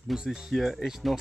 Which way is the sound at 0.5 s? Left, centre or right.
Centre.